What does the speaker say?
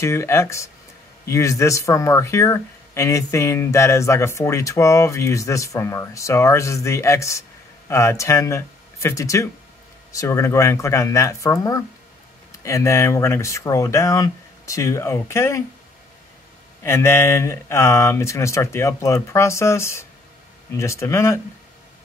2X, use this firmware here. Anything that is like a 4012, use this firmware. So ours is the X1052. So we're gonna go ahead and click on that firmware. And then we're gonna scroll down to OK. And then it's gonna start the upload process in just a minute.